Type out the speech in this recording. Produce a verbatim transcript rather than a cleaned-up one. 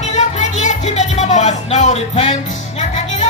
Gilokre gi e timbegi mamono. Must now repent. Nyaka.